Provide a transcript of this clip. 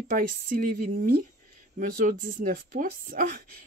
Il pèse 6 livres et demi, mesure 19 pouces. Ah,